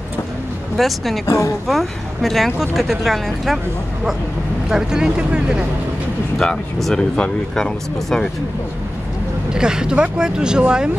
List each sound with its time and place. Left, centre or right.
0.7 s speech: centre
1.2 s a woman's voice: left
1.7 s speech: centre
4.6 s speech: centre
6.3 s speech: centre
9.5 s speech: centre